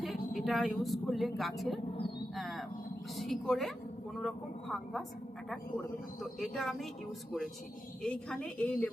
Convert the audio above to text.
এটা ইউজ করলে গাছের শিকড়ে কোনো রকম ফাঙ্গাস অ্যাটাক করবে না। তো এটা আমি ইউজ করেছি এইখানে এই।